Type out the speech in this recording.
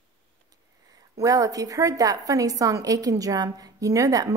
Well, if you've heard that funny song, Aiken Drum, you know that